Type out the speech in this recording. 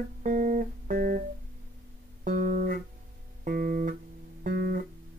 (no speech)